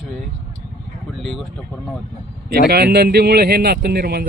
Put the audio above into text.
कुठली गोष्ट पूर्ण होत नाही. एका नंदीमुळे हे नातं निर्माण.